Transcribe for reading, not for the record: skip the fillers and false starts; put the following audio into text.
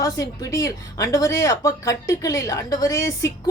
பிடியில் ஆண்டவரே அப்பா கட்டுக்களில் ஆண்டவரே சிக்கு.